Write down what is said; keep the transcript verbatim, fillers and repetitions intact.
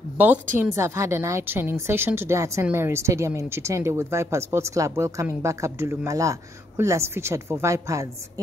Both teams have had an eye training session today at Saint Mary's Stadium in Kitende, with Vipers Sports Club welcoming back Abdul Mala, who last featured for Vipers.